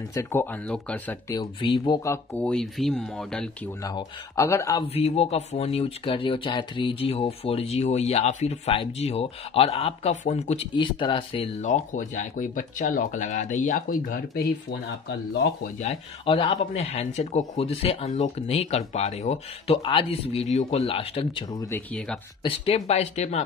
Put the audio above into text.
Handset को unlock कर सकते हो, वीवो का कोई भी मॉडल क्यों ना हो। अगर आप वीवो का फ़ोन यूज कर रहे हो, चाहे 3G हो, 4G हो या फिर 5G हो, और आपका फ़ोन कुछ इस तरह से लॉक हो जाए, कोई बच्चा लॉक लगा दे या कोई घर पे ही फ़ोन आपका लॉक हो जाए और आप अपने हैंडसेट को खुद से अनलॉक नहीं कर पा रहे हो, तो आज इस वीडियो को लास्ट तक जरूर देखिएगा। Step by step मैं